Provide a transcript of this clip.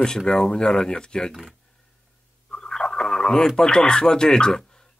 Себя, а у меня ранетки одни. Ну и потом, смотрите.